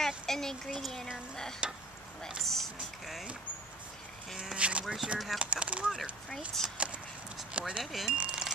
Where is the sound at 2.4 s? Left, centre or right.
Centre.